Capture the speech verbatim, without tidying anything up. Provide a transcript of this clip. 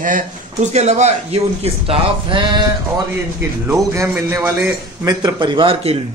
हैं। उसके अलावा ये उनकी स्टाफ हैं और ये इनके लोग हैं मिलने वाले, मित्र परिवार के।